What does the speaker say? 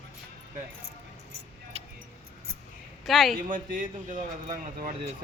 काय? काय? ती म्हणते तुमच्या दोघांचा लग्नाचा वाढदिवस.